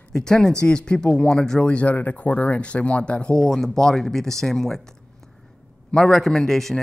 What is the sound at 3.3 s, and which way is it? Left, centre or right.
Speech, centre.